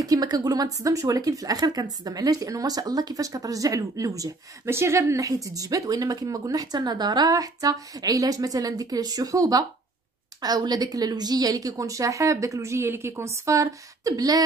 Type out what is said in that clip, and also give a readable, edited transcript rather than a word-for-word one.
كما كنقولوا ما نتصدمش، ولكن في الأخير كنتصدم. علاش؟ لأنه ما شاء الله كيفاش كترجع الوجه، ماشي غير من ناحية التجبد، وإنما كما قلنا حتى النضارة، حتى علاج مثلا ديك الشحوبه ولا ديك الوجيه اللي كيكون شاحب، داك الوجيه اللي كيكون صفار تبلا.